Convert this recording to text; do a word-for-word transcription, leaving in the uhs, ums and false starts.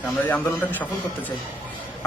আমরা এই আন্দোলনটাকে সফল করতে চাই।